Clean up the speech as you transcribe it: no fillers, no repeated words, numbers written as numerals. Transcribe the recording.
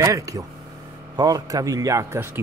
Coperchio. Porca vigliacca,